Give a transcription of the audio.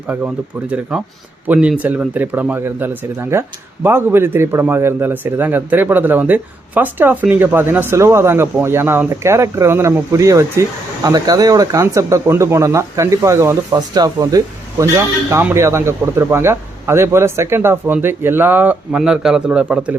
வந்து புரிஞ்சிருக்கணும். பொன்னியின் செல்வன் திரைப்படமாக இருந்தாலும் சரிதாங்க, பாகுபலி திரைப்படமாக இருந்தாலும் சரிதாங்க. அந்த திரைப்படத்தில் வந்து ஃபர்ஸ்ட் ஹாஃப் நீங்கள் பார்த்தீங்கன்னா ஸ்லோவாக தாங்க போகும். ஏன்னா அந்த கேரக்டரை வந்து நம்ம புரிய வச்சு அந்த கதையோட கான்செப்டை கொண்டு போனோம்னா கண்டிப்பாக வந்து ஃபர்ஸ்ட் ஹாஃப் வந்து கொஞ்சம் காமெடியாக தாங்க கொடுத்துருப்பாங்க. அதே போல் செகண்ட் ஹாஃப் வந்து எல்லா மன்னர் காலத்திலோட படத்தில்.